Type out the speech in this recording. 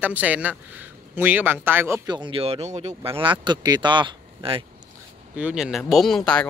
8 cm á. Nguyên cái bàn tay con úp vô còn vừa đúng không cô chú? Bản lá cực kỳ to. Đây. Cô chú nhìn nè, bốn ngón tay.